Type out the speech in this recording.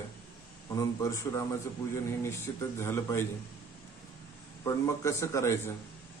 म्हणून परशुरामाचं पूजन हे निश्चितच झालं पाहिजे. पण मग कसं करायचं?